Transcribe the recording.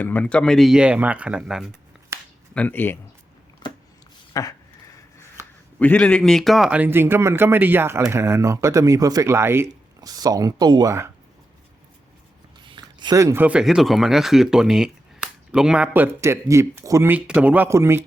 มันก็ไม่ได้แย่มากขนาดนั้น นั่นเอง อ่ะ วิธีเล่น deck นี้ก็อันจริงๆ ก็มันก็ไม่ได้ยากอะไรขนาดนั้นเนาะก็จะมี Perfect Light 2 ตัว ซึ่ง Perfect ที่สุดของมันก็คือตัวนี้ ลงมาเปิด 7 หยิบ คุณมีสมมติว่าคุณมี